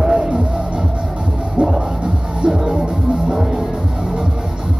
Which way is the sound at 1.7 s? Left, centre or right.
Right.